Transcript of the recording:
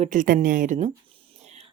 വീട്ടിൽ തന്നെയായിരുന്നു.